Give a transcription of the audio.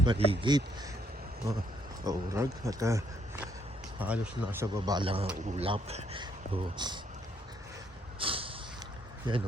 Paligid, mga kaurag, at halos nasa baba lang ang ulap. So, yan.